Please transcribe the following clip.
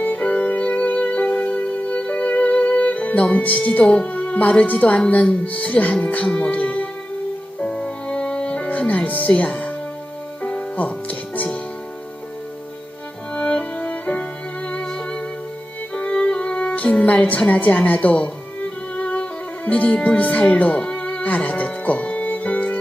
넘치지도 마르지도 않는 수려한 강물이 흔할 수야 없겠지. 긴 말 전하지 않아도 미리 물살로 알아듣고.